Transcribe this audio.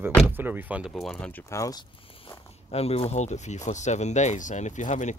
It with a fully refundable £100, and we will hold it for you for 7 days. And if you have any